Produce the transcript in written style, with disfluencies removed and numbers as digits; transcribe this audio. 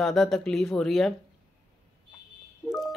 ज़्यादा तकलीफ़ हो रही है।